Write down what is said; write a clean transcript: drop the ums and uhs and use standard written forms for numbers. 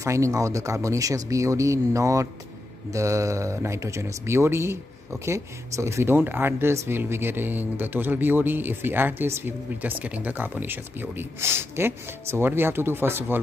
Finding out the carbonaceous BOD, not the nitrogenous BOD. Okay, so if we don't add this, we'll be getting the total BOD. If we add this, we will be just getting the carbonaceous BOD. Okay, so what we have to do, first of all,